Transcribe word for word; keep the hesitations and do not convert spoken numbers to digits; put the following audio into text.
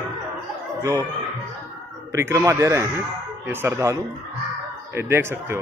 जो परिक्रमा दे रहे हैं ये श्रद्धालु, ये देख सकते हो।